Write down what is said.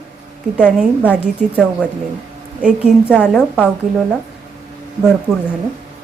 की त्याने भाजीची चव बदलेल. 1 इंच आलं पाव किलोला भरपूर झालं.